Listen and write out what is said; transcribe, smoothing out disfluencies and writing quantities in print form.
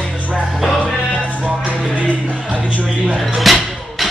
Famous rapper, I can show you how to.